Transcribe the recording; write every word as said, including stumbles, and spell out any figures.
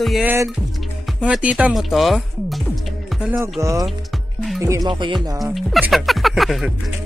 Yel. Mga tita mo to? Talaga? Hingi mo ako, Yel, ha.